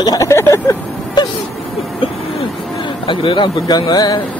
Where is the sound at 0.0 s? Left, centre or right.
Left.